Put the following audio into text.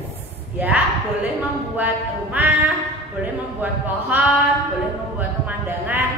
Ya, boleh membuat rumah, boleh membuat pohon, boleh membuat pemandangan.